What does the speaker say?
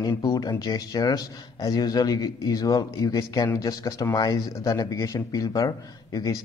Input and gestures. As usual, you guys can just customize the navigation pill bar. You guys